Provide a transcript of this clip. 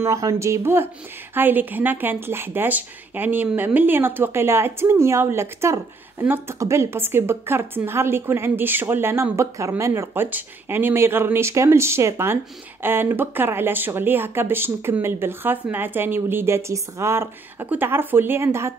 نروحو نجيبوه. هاي لك هنا كانت 11، يعني ملي نط وقيله 8 ولا كتر نط قبل، parce que بكرت النهار اللي يكون عندي الشغل أنا مبكر ما نرقدش، يعني ما يغرنيش كامل الشيطان. نبكر على شغلي هكا باش نكمل بالخف، مع تاني وليداتي صغار، اكو تعرفوا اللي عندها.